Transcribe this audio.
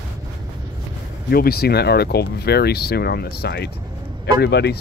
You'll be seeing that article very soon on the site. Everybody